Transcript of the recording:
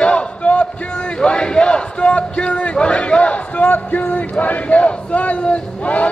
Stop killing! Rohingya! Stop killing! Rohingya! Stop killing! Rohingya! Silence!